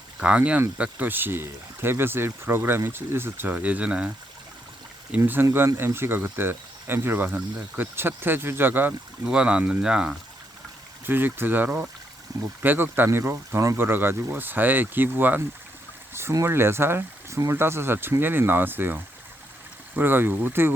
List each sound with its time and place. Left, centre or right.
0.2 s speech: centre
5.1 s speech: right
9.2 s speech: centre
11.0 s speech: right
12.3 s speech: right
12.6 s speech: right